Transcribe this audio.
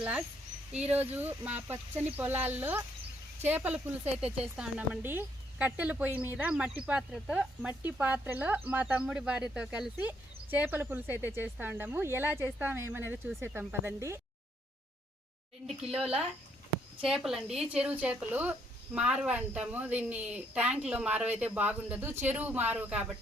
Blogs. ఈరోజు మా పచ్చని పొలాల్లో చేపల పులుసు అయితే చేస్తూ ఉన్నామండి. కట్టెల పొయ్యి మీద మట్టి పాత్రలో మా తమ్ముడి భార్యతో కలిసి చేపల పులుసు అయితే చేస్తూ ఉన్నాము. ఎలా చేస్తాం ఏమనేది చూసేద్దాం పదండి. 2 కిలోల చేపలండి, చెరువు చేపలు. మారువ అంటాము దీన్ని. ట్యాంక్లో మారువ అయితే బాగుండదు, చెరువు మారువ కాబట్టి.